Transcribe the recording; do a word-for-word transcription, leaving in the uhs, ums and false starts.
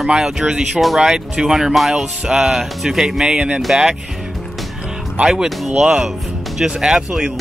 Mile Jersey Shore ride, two hundred miles uh, to Cape May and then back. I would love, just absolutely